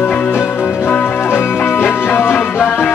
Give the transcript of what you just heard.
Get your